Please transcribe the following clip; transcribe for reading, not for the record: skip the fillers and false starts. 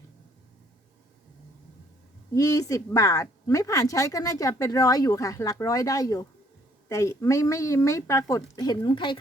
20 บาท ไม่ผ่านใช้ก็น่าจะเป็นร้อยอยู่ค่ะ หลักร้อยได้อยู่ แต่ไม่ปรากฏเห็นใคร